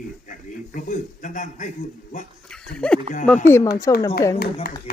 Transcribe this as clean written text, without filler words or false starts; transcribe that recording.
แห่งนี้ปรบมือดังๆให้คุณวะ บ่มีหมองส่งน้ำแข็ง ครับโอเค